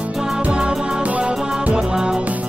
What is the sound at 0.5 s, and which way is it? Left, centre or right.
Music, centre.